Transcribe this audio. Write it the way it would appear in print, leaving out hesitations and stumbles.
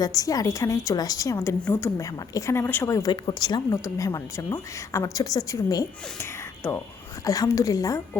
যাচ্ছি। আর এখানে চলে আসছি আমাদের নতুন মেহমান। এখানে আমরা সবাই ওয়েট করছিলাম নতুন মেহমানের জন্য, আমার ছোটো চাচুর মেয়ে। তো আলহামদুলিল্লাহ ও।